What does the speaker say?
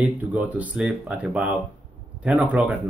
Need to go to sleep at about 10 o'clock at